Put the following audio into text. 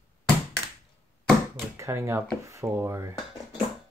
We're cutting up for